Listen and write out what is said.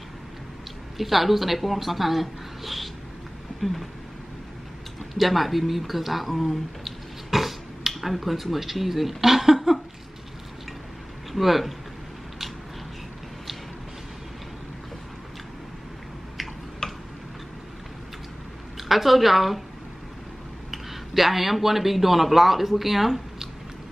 They start losing their form sometimes. That might be me because I be putting too much cheese in it. But I told y'all that I am going to be doing a vlog this weekend.